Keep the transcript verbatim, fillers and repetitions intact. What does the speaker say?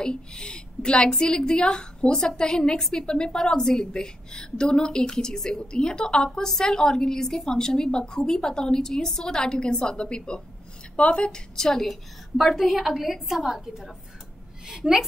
ग्लाइक्सी लिख दिया, हो सकता है नेक्स्ट पेपर में परऑक्सी लिख दे, दोनों एक ही चीजें होती हैं। तो आपको सेल ऑर्गेनेलीज के फंक्शन भी बखूबी पता होनी चाहिए, so that you can solve the paper. Perfect. चलिए बढ़ते हैं अगले सवाल की तरफ। नेक्स्ट।